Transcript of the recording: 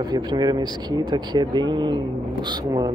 Vi a primeira mesquita que é bem muçulmana.